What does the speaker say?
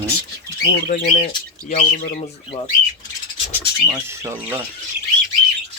Burada yine yavrularımız var. Maşallah.